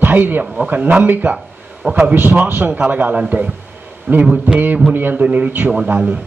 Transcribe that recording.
ధైర్యం, ఒక నమ్మిక, ఒక విశ్వాసం కలగాలంటే నీవు దేవుని యందు నిలిచి ఉండాలి.